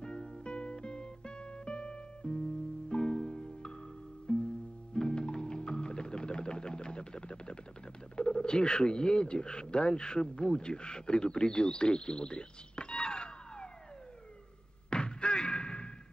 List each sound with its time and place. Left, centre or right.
0.0 s music: left
4.3 s music: left
4.9 s music: left
8.2 s telephone: left
8.5 s speech: left
14.9 s a sound: left